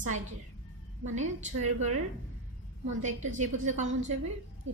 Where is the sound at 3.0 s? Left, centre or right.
Right.